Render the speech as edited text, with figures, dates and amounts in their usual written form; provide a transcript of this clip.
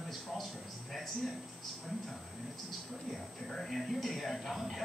Crossroads. That's it. Springtime, and it's pretty out there. And here we have Don.